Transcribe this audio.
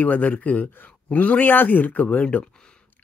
செய்வதற்கு உறுதுணையாக இருக்க வேண்டும்.